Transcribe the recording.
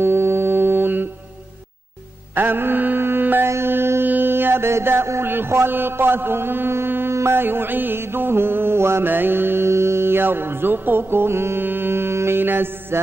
أَمَّن يَبْدَأُ الْخَلْقَ ثُمَّ يُعِيدُهُ وَمَن يَرْزُقُكُم مِّنَ.